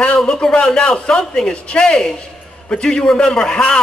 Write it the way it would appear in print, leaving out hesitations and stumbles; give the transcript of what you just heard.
Town, look around now, something has changed. But do you remember how?